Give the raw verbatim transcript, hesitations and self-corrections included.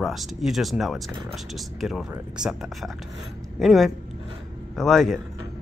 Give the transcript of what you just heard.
Rust. You just know it's gonna rust. Just get over it. Accept that fact. Anyway, I like it.